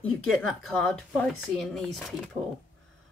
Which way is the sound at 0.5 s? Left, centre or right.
Centre.